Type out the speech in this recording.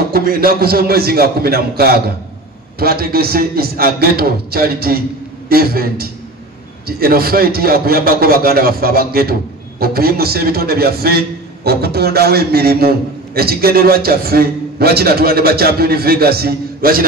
Ennaku z'omwezi nga 16 twategese is a ghetto charity event. Eno fight yakuyambako baganda baffe aba ghetto okuyimusa ebitone byaffe, okutondawo emirimu. Ekigendererwa kyaffe, lwaki natula ne ba Champion Vegas, lwaki?